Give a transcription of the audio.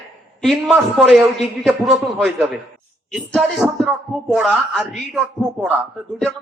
3 মাস পরে ওই ডিগ্রিটা পুরাতন হয়ে যাবে। স্টাডি শব্দের অর্থ পড়া আর রিড অর্থ পড়া, তো দুইটার মধ্যে।